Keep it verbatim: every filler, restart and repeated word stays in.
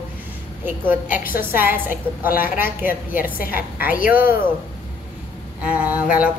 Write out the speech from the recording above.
Ikut exercise, ikut olahraga biar sehat. Ayo. Uh, walaupun